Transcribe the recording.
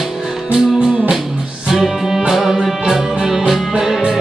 Ooh, sitting on the dock of the bay.